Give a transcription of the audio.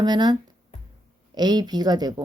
그러면은 A, B가 되고.